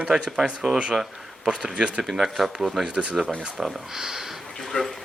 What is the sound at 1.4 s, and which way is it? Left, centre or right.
Speech, centre.